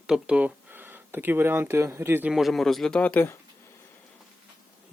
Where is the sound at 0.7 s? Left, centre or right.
Right.